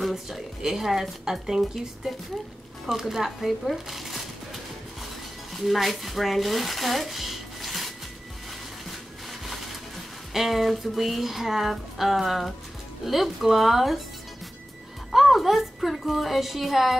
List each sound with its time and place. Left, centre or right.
0.0 s speech: centre
5.5 s speech: centre
10.3 s speech: centre
15.0 s speech: centre